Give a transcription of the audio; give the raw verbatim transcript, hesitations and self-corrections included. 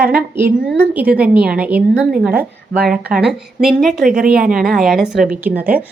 കാരണം എന്നും ഇത് തന്നെയാണ്, എന്നും നിങ്ങൾ വഴക്കാണ്. നിന്നെ ട്രിഗർ ചെയ്യാനാണ് അയാൾ ശ്രമിക്കുന്നത്.